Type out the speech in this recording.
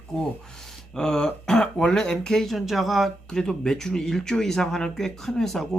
원래 MK전자가 그래도 매출을 1조 이상 하는 꽤 큰 회사고.